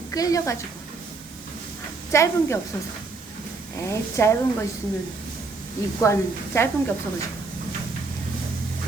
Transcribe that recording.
끌려가지고 짧은 게 없어서. 에이, 짧은 거 있으면 입고 하는데 짧은 게 없어가지고.